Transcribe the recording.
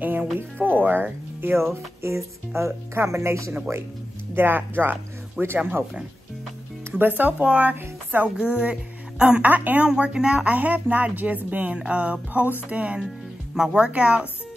And week 4 if it's a combination of weight that I drop, which I'm hoping. But so far, so good. I am working out. I have not just been posting my workouts.